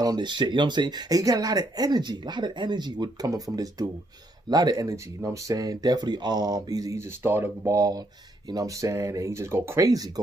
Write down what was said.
On this shit, you know what I'm saying? And he got a lot of energy with coming from this dude. A lot of energy, you know what I'm saying? Definitely, he's a starter ball, you know what I'm saying? And he just go crazy.